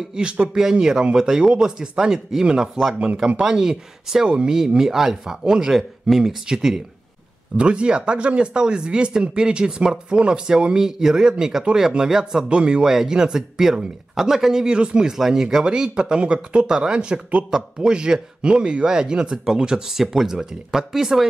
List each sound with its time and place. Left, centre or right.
0.1 s speech: right
5.7 s speech: centre
7.5 s speech: right
12.4 s speech: right
12.8 s speech: centre
19.9 s speech: centre